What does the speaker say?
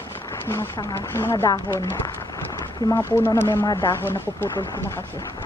Mga sanga, yung mga dahon. Yung mga puno na may mga dahon, napuputol sila kasi.